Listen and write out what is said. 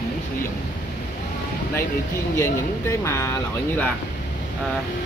Muốn sử dụng. Đây thì chuyên về những cái mà loại như là.